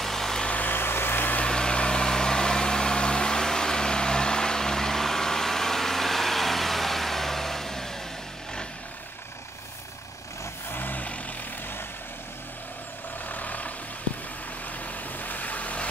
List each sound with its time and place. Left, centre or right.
0.0 s vehicle: centre
0.5 s vehicle: left
1.4 s vehicle: centre
10.7 s vehicle: left
13.3 s vehicle: left
15.1 s vehicle: left